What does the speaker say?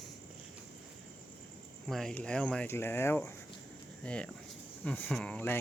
มาอีกแล้วมาอีกแล้ว นี่ แรง